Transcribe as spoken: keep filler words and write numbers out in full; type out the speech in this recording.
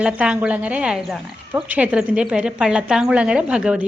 പള്ളത്താംകുളങ്ങര ആയതാണ്. ഇപ്പോൾ ക്ഷേത്രത്തിന്റെ പേര് പള്ളത്താംകുളങ്ങര ഭഗവതി.